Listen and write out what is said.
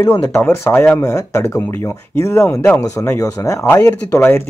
மேலும் அந்த டவர் சாயாம தடுக்க முடியும். இதுதான் வந்து அவங்க சொன்ன யோசனை. 1900.